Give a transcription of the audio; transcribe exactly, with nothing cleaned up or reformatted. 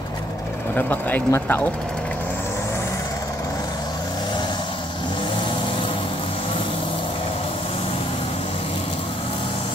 Mura ba kaig mata oh.